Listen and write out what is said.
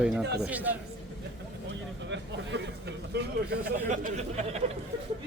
Arkadaşlar.